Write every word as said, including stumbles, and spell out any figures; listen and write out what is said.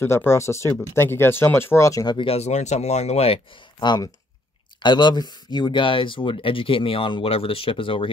Through that process too. But thank you guys so much for watching. Hope you guys learned something along the way. Um, I love if you guys would educate me on whatever this ship is over here.